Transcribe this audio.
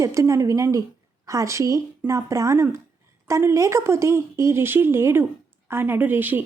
చెప్తున్నాను వినండి. హర్షి నా ప్రాణం. తను లేకపోతే ఈ రిషి లేడు అన్నాడు రిషి.